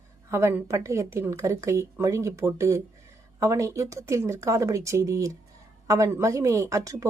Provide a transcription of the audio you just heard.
அவன் பட்டயத்தின் கருக்கை மழுங்கி போட்டு அவனை யுத்தத்தில் நிற்காதபடி செய்தீர். அவன் மகிமையை அற்றுப்போ.